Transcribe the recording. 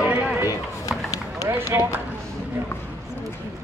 Ben.